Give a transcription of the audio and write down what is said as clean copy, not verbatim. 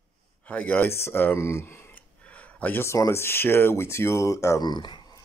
Hi guys, I just want to share with you.